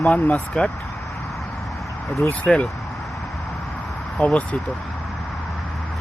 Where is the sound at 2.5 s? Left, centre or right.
Centre.